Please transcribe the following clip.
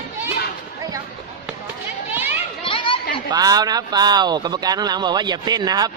ฟาวล์นะครับฟาวล์กรรมการข้างหลังบอกว่าเหยียบเส้นนะครับ